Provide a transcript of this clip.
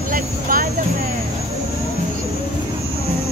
Like Spider-Man.